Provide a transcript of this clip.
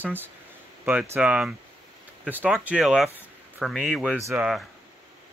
But the stock JLF for me was